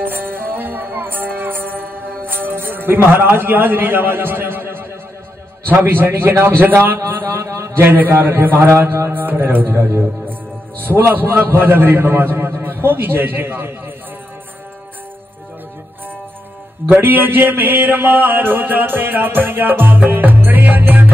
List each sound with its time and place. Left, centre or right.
0.0 s music: right
5.7 s a man's voice: right
7.4 s a man's voice: right
9.2 s a man's voice: right
16.8 s a sound: right